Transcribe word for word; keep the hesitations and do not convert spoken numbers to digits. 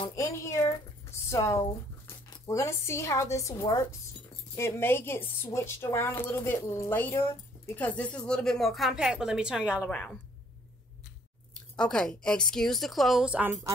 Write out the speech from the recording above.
In here. So we're gonna see how this works. It may get switched around a little bit later because this is a little bit more compact, but let me turn y'all around. Okay, excuse the clothes. I'm, I'm